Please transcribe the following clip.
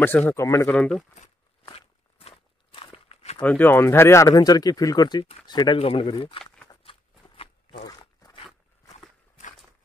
Comment କରନ୍ତୁ। ଆଉ ଏମିତି ଅନ୍ଧାରିଆ ଆଡ଼ଭେଞ୍ଚର କିଏ ଫିଲ୍ କରିଛି, ସେଇଟା ବି କମେଣ୍ଟ କରିବେ।